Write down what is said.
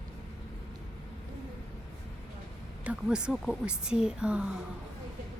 Так високо ось ці.